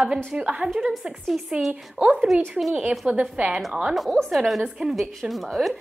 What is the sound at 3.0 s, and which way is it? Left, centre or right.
Speech, right.